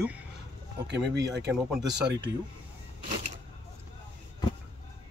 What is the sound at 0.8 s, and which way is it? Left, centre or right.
Speech, right.